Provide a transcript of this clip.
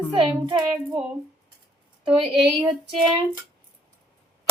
উঠায় রাখবো। তো এই হচ্ছে।